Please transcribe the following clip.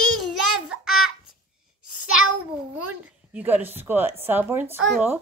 We live at Selborne. You go to school at Selborne School.